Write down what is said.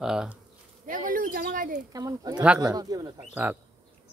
হ্যাঁ। থাক না, থাক।